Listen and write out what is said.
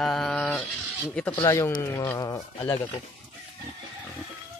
Ito pala yung alaga ko.